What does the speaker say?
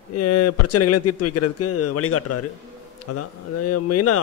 பிரச்சனைகளையும் தீர்த்து வைக்கிறதுக்கு வழிகாட்டுறாரு. அதான் மெயினாக.